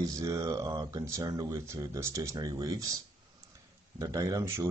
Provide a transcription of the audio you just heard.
Is concerned with the stationary waves. The diagram shows.